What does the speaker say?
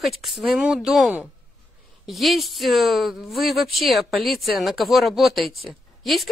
К своему дому. Есть вы вообще, полиция, на кого работаете? Есть.